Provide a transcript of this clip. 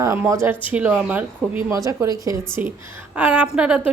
মজার ছিল আমার, খুবই মজা করে খেয়েছি। আর আপনারা তো